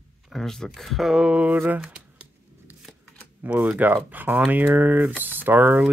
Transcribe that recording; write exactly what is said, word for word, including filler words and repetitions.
There's the code. What we got? Pawniard, Starly.